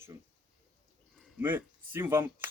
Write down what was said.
Ми всім вам.